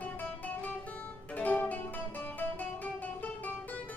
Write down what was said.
(no speech)